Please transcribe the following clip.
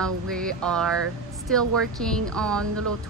We are still working on the little